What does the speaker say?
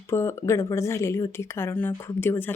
गडबड झालेली होती, कारण खूप दिवस झाले.